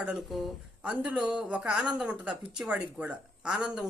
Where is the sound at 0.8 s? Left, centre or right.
Centre.